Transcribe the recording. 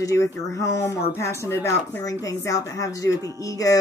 To do with your home, or passionate about clearing things out that have to do with the ego.